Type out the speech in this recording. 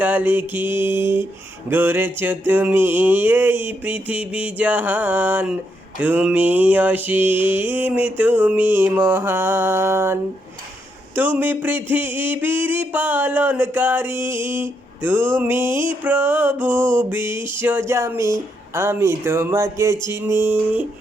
লিখি। গড়েছ তুমি এই পৃথিবী জাহান, তুমি অসীম, তুমি মহান। তুমি পৃথিবীর পালনকারী, তুমি প্রভু বিশ্বজামী, আমি তোমাকে চিনি।